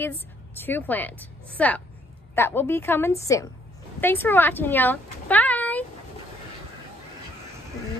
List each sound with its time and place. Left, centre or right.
0.0 s a woman's voice: centre